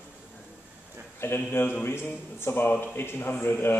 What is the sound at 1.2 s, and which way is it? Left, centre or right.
A man's voice, left.